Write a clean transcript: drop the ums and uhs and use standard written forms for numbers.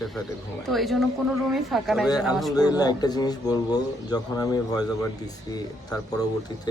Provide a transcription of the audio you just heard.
ফ্ল্যাটে ঘুমাই। তো এই জন্য কোনো রুমই ফাঁকা নাই যে নামাজ পড়বো। আলহামদুলিল্লাহ একটা জিনিস বলবো, যখন আমি ভয়েস ওভার দিছি তার পরবর্তীতে।